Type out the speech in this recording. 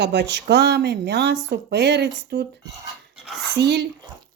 Кабачками, м'ясо, перець тут, сіль.